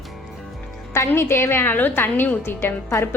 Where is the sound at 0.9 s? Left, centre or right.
Left.